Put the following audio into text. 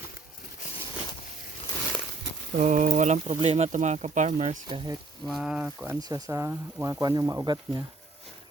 So walang problema to mga ka-farmers kahit makuan siya sa makuan yung maugat niya.